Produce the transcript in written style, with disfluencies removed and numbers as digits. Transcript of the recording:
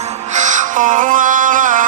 ও।